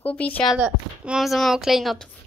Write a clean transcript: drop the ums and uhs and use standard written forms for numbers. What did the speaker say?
Kupić, ale mam za mało klejnotów.